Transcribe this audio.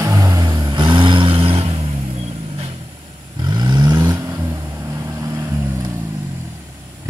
(no speech)